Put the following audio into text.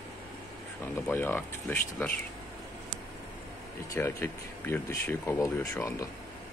Şu anda bayağı aktifleştiler. İki erkek bir dişiyi kovalıyor şu anda.